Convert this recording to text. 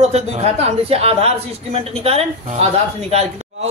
है दुई खाता, हम जैसे आधार से स्टेटमेंट निकालें, आधार से निकाल के।